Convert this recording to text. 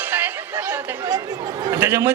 आणि त्याच्यामध्ये.